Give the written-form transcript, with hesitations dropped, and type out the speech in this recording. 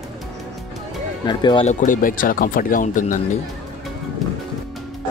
నడిపే వాళ్ళకు కూడా ఈ బైక్ చాలా కంఫర్ట్గా ఉంటుందండి.